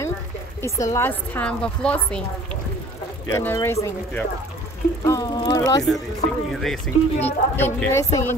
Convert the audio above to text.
It's the last time of Rossi in the racing. Yeah. Oh, Rossi In racing in UK. In racing.